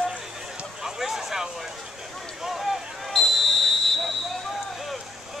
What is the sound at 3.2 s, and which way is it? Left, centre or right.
Basketball bounce, centre.